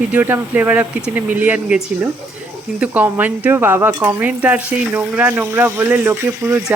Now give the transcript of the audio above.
ভিডিওটা আমার flavour of কিচেনে মিলিয়ন গেছিলো, কিন্তু কমেন্টও বাবা কমেন্ট আর সেই নোংরা নোংরা বলে লোকে পুরো।